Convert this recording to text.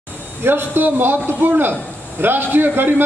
यस्तो महत्त्वपूर्ण राष्ट्रिय गरिमा।